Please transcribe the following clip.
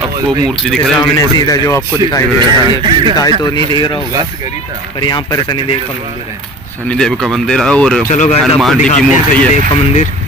आपको मूर्ति दिख रही है सामने सीधा जो आपको दिखाई दे रहा है, दिखाई तो नहीं दे रहा होगा, पर यहाँ पर शनिदेव का मंदिर है। शनिदेव का मंदिर है और चलो हनुमान जी की मूर्ति है। शनिदेव का मंदिर।